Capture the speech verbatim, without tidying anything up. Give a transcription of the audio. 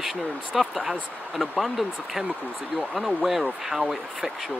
And stuff that has an abundance of chemicals that you're unaware of how it affects your